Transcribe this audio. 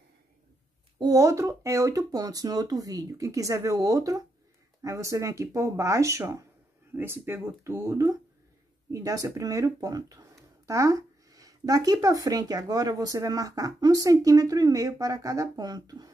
O outro é 8 pontos no outro vídeo. Quem quiser ver o outro, aí você vem aqui por baixo, ó, vê se pegou tudo e dá seu primeiro ponto, tá? Daqui pra frente agora, você vai marcar 1,5 centímetro para cada ponto.